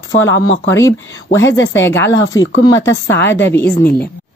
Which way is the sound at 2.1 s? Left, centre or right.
Left.